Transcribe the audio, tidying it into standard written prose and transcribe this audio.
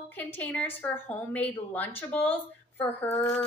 containers for homemade Lunchables for her.